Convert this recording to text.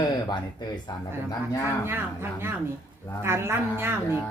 บาดนี้เต้ยสั้นแล้วเป็นลำยาว ทางยาว ทางยาวนี่ การลำยาวนี่